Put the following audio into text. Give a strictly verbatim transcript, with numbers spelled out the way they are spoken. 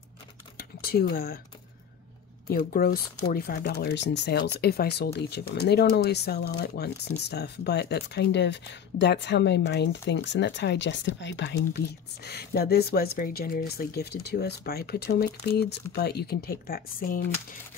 to, uh, you know, gross forty-five dollars in sales if I sold each of them. And they don't always sell all at once and stuff, but that's kind of, that's how my mind thinks, and that's how I justify buying beads. Now, this was very generously gifted to us by Potomac Beads, but you can take that same